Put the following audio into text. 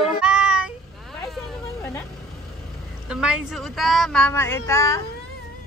माइजू उता, मामा यता।